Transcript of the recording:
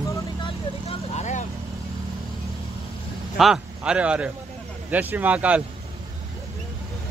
हाँ आ रहे हो, आ रहे हो। जय श्री महाकाल।